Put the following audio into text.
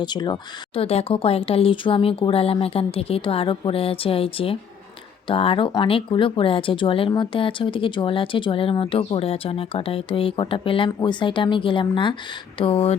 ছিল। তো দেখো কয়েকটা লিচু আমি কুড়ালাম এখান থেকেই, তো আরও পড়ে আছে এই যে, তো আরও অনেকগুলো পড়ে আছে, জলের মধ্যে আছে, ওইদিকে জল আছে, জলের মধ্যেও পড়ে আছে অনেক কটাই। তো এই কটা পেলাম, ওই সাইডে আমি গেলাম না। তো।